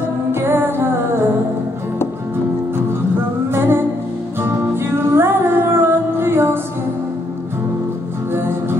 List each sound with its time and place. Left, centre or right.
0.3 s music: right
3.5 s music: right
8.4 s music: right